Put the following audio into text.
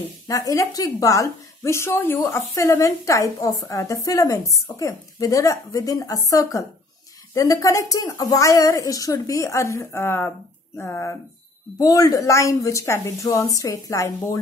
Now electric bulb, we show you a filament type of the filaments, okay, within a circle. Then the connecting wire, it should be a bold line which can be drawn, straight line, bold.